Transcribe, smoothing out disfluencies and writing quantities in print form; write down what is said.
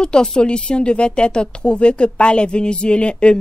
Toute solution devait être trouvée que par les Vénézuéliens eux-mêmes.